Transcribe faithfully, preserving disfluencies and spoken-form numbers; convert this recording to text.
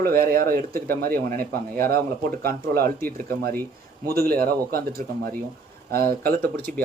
வேற யாரோ எடுத்துக்கிட்ட மாதிரி அவங்க நினைப்பாங்க. யாரோ அவங்கள போட்டு கண்ட்ரோலாக அழுத்திட்டு இருக்க மாதிரி, முதுகில் யாரோ உட்காந்துட்டு இருக்க மாதிரியும், கழுத்தை பிடிச்சி இப்படி.